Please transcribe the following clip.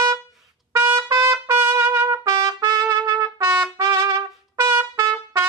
(no speech)